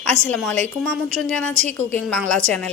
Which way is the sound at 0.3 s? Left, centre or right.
Centre.